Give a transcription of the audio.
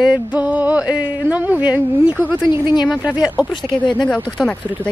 Bo, no mówię, nikogo tu nigdy nie ma prawie, oprócz takiego jednego autochtona, który tutaj